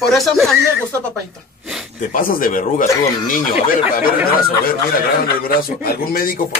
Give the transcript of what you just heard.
Por eso a mí me gusta, papayito. Te pasas de verruga tú, niño. A ver el brazo, a ver, mira, grábale el brazo. ¿Algún médico, por